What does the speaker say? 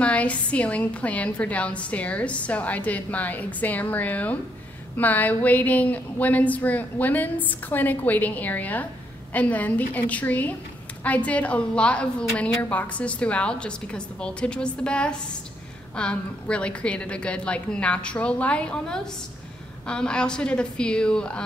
My ceiling plan for downstairs. So I did my exam room, my waiting women's room, women's clinic waiting area, and then the entry. I did a lot of linear boxes throughout just because the voltage was the best. Really created a good like natural light almost. I also did a few